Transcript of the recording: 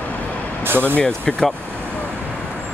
Economy has picked up.